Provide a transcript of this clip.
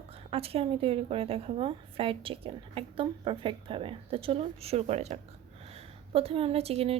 আজকে আমি তৈরি করে দেখাবো ফ্রাইড চিকেন একদম পারফেক্টভাবে। তো চলুন শুরু করা যাক। প্রথমে আমরা চিকেনের